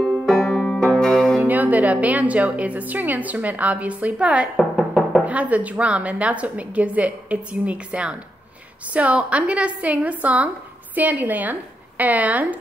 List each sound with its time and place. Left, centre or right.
0.3 s banjo: centre
1.4 s a woman's voice: right
4.6 s music: centre
5.2 s a woman's voice: right